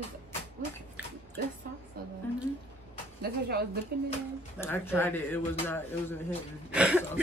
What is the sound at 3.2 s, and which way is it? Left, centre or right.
Speech, right.